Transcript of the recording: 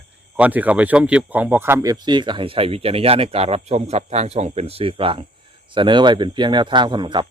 ก่อนที่เข้าไปชมคลิปของพ่อค่ำ FC ก็ให้ใช้วิจารณญาณในการรับชมครับทางช่องเป็นสื่อกลาง เสนอไว้เป็นเพียงแนวทางเท่านั้นครับ